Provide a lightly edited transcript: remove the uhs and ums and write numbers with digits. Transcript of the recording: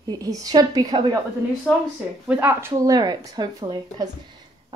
He should be coming up with a new song soon, with actual lyrics, hopefully, because